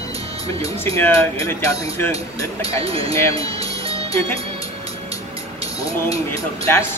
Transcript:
Minh Dũng xin gửi lời chào thân thương đến tất cả những người anh em yêu thích bộ môn nghệ thuật đá.